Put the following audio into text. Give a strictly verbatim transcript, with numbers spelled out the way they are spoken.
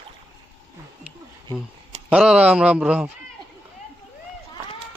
अरे राम राम राम।